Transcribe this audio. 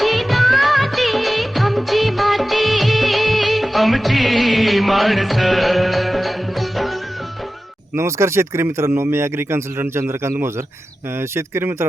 नाती, आमची माती, आमची माणसं. नमस्कार शेतकरी मित्रांनो, मी ॲग्री कन्सल्टंट चंद्रकांत मोजर. शेतकरी मित्रांनो.